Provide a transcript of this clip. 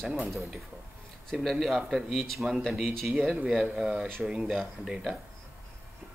And 174. Similarly, after each month and each year we are showing the data.